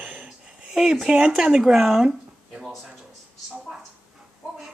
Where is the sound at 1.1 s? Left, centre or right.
Centre.